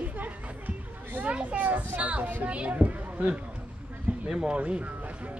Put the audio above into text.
Me and Marlene.